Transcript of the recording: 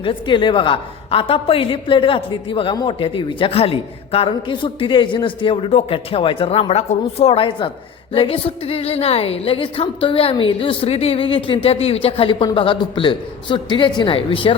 गच केलंय बघा. आता पहिली प्लेट घातली ती बघा मोठ्या देवीच्या खाली, कारण की सुट्टी द्यायची नसती, एवढी डोक्यात ठेवायचं, रामडा करून सोडायचा. लगेच सुट्टी दिली नाही, लगेच थांबतोय आम्ही. दुसरी देवी घेतली आणि त्या देवीच्या खाली पण बघा धुपलं. सुट्टी द्यायची नाही विषय.